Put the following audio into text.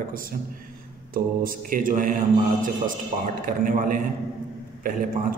Question. तो उसके जो है हम आज फर्स्ट पार्ट करने वाले हैं। पहले 5।